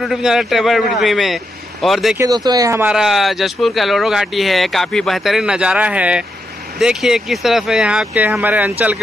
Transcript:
YouTube channel travel with me में। और देखिए दोस्तों, ये हमारा जशपुर का लोरो घाटी है, काफ़ी बेहतरीन नज़ारा है। देखिए किस तरह से यहाँ के हमारे अंचल के।